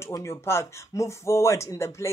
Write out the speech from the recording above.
On your path, move forward in the place.